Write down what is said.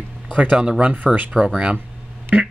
Clicked on the Run First program.